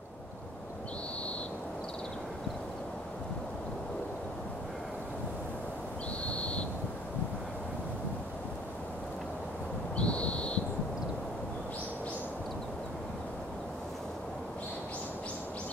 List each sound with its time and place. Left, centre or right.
6.2 s owl: centre
9.9 s owl: centre